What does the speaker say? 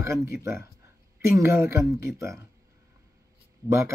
Kita, tinggalkan kita. Bahkan